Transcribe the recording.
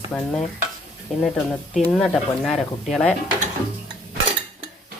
മണ്ണ് എന്നിട്ടൊന്ന് തിന്നട്ടെ പൊന്നാര കുട്ടികളെ.